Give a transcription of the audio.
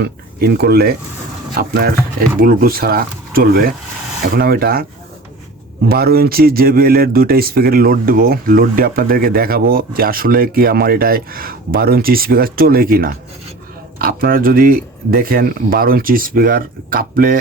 In করলে আপনার এই ব্লুটুথ ছাড়া চলবে। এখন আমি এটা 12 ইঞ্চি JBL এর দুইটা স্পিকারে লোড দেবো। লোড দিয়ে আপনাদেরকে দেখাবো যে আসলে কি আমার এটায় 12 ইঞ্চি স্পিকার চলে কি না। আপনারা যদি দেখেন 12 ইঞ্চি স্পিকার কাঁপলে।